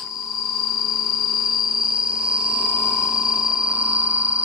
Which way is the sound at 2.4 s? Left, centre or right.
Right.